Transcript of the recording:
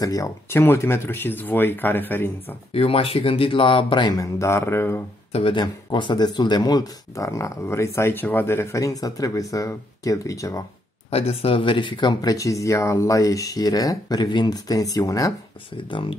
Să-l iau. Ce multimetru știți voi ca referință? Eu m-aș fi gândit la Brymen, dar să vedem. Costă destul de mult, dar na, vrei să ai ceva de referință, trebuie să cheltui ceva. Haideți să verificăm precizia la ieșire privind tensiunea. Să-i dăm.